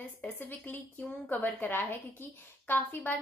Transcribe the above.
Specifically क्यों cover करा है, क्योंकि काफ़ी बार।